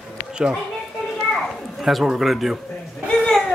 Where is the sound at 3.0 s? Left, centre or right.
Left.